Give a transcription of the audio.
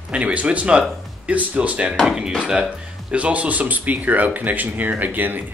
Anyway, so it's still standard, you can use that. There's also some speaker out connection here. Again,